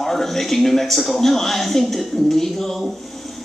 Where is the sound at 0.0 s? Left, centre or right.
Centre.